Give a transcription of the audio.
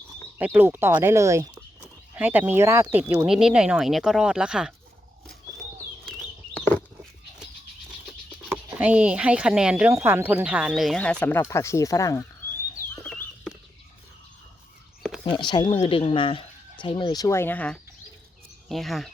ไปปลูกต่อได้เลย ให้แต่มีรากติดอยู่นิดๆหน่อยๆเนี่ยก็รอดแล้วค่ะ ให้คะแนนเรื่องความทนทานเลยนะคะสำหรับผักชีฝรั่ง เนี่ยใช้มือดึงมาใช้มือช่วยนะคะ นี่ค่ะ